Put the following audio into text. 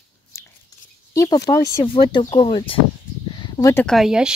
И попался вот такой вот, вот такая ящерица.